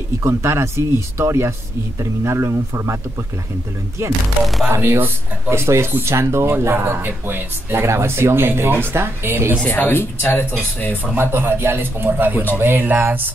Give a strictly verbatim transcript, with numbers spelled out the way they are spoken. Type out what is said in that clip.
Y contar así historias y terminarlo en un formato pues que la gente lo entienda. Amigos, estoy escuchando la, que, pues, la grabación, la entrevista que eh, me gustaba hice ahí. Escuchar estos eh, formatos radiales como radionovelas.